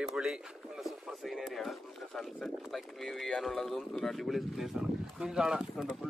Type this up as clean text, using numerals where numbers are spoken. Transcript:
അടിപൊളി നല്ല സൂപ്പർ സീനറിയാണ്. നമുക്ക് sunset like view ചെയ്യാനുള്ളതും നല്ല അടിപൊളി പ്ലേസ് ആണ്. നിങ്ങൾക്ക് കാണാം, കണ്ടോ, ഫുൾ.